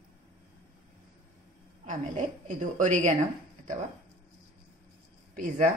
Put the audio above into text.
ಆಮೇಲೆ ಇದು ಒರಿಗ್ಯಾನೋ ಅಥವಾ ಪಿಜ್ಜಾ.